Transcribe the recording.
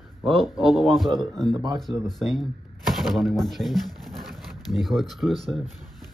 Well, all the ones in the boxes are the same. There's only one chase. Mijo exclusive.